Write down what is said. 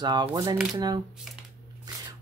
What do they need to know?